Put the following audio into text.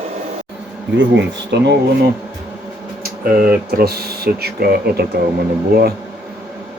Двигун встановлено. Красочка отака у мене була.